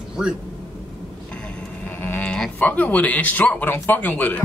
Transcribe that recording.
Real. I'm fucking with it. It's short, but I'm fucking with it.